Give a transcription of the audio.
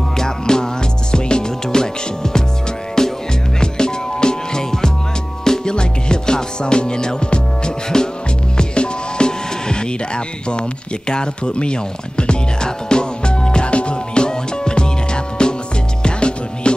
Got minds to sway in your direction. That's right. Hey, you're like a hip-hop song, you know. Bonita Applebum, you gotta put me on. Bonita Applebum, you gotta put me on. Bonita Applebum, I said you gotta put me on.